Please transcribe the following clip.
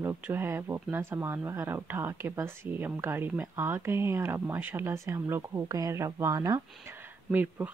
लोग जो है वो अपना सामान वगैरह उठा के बस ये हम गाड़ी में आ गए हैं और अब माशाल्लाह से हम लोग हो गए हैं रवाना मीरपुर।